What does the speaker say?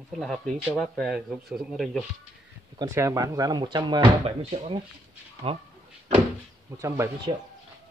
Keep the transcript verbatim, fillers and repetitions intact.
Rất là hợp lý cho bác về sử dụng gia đình rồi. Con xe bán giá là một trăm bảy mươi triệu bác nhé. Đó, một trăm bảy mươi triệu.